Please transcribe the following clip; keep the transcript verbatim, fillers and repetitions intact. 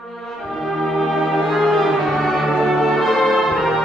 (no speech)